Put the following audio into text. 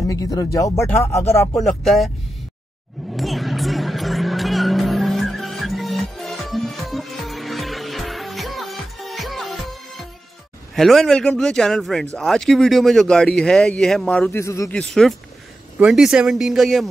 की तरफ जाओ। बट हाँ, अगर आपको लगता है Hello and welcome to the channel friends. आज की वीडियो में जो गाड़ी है ये है मारुति सुजुकी स्विफ्ट 2017 का ये।